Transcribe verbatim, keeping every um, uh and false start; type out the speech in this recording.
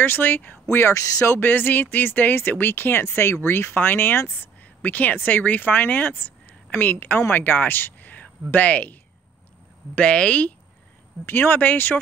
Seriously, we are so busy these days that we can't say refinance. We can't say refinance. I mean, oh my gosh. Bae. Bae? You know what bae is short